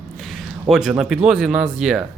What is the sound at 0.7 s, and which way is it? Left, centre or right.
Speech, centre.